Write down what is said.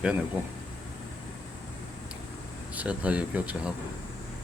빼내고 새 타이어 교체하고.